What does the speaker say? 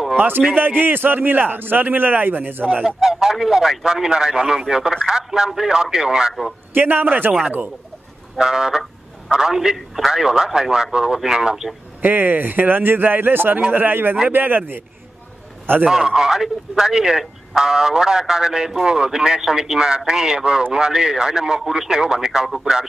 अस्मिता कि शर्मिला? शर्मिला राई भन्ने छ। शर्मिला राई भन्नुहुन्थ्यो, तर खास नाम चाहिँ अर्कै हो उहाँको। के नाम रहेछ उहाँको? रञ्जित राई होला सायद उहाँको ओरिजिनल नाम चाहिँ। ए, रञ्जित राईले शर्मिला राई भनेर बिहा गरिदिए। हजुर। अनि त्यस पछाडि वडा कार्यालयको जुन न्याय समितिमा चाहिँ अब उहाँले होइन म पुरुष नै हो भन्ने खालको कुराहरू।